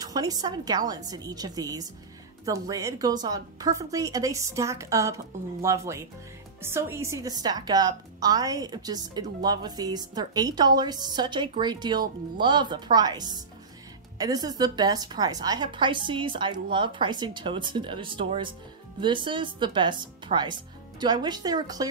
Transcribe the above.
27 gallons in each of these. The lid goes on perfectly and they stack up lovely. So easy to stack up. I am just in love with these. They're $8, such a great deal. Love the price. And this is the best price. I have priced these. I love pricing totes in other stores. This is the best price. Do I wish they were clear?